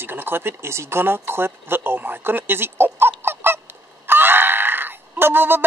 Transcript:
He gonna clip it? Is he gonna clip the... Oh my goodness. Is he... Oh, oh, oh, oh. Ah!